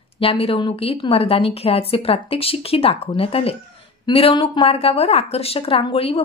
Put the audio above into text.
या मिरवणुकीत मर्दानी खेळाचे प्रात्यक्षिकही दाखवण्यात आले. मिरवणूक मार्गावर आकर्षक रांगोळी व